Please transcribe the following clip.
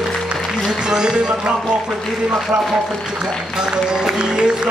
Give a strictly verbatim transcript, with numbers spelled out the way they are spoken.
Give him a clap offering. Give him a clap offering today. He is the